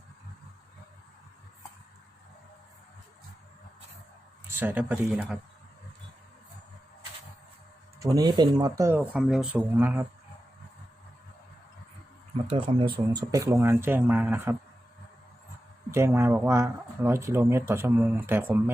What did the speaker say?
ใส่ได้พอดีนะครับ ตัวนี้เป็นมอเตอร์ความเร็วสูงนะครับ มอเตอร์ความเร็วสูงสเปคโรงงานแจ้งมานะครับ แจ้งมาบอกว่า 100 กิโลเมตรต่อชั่วโมง แต่ผมไม่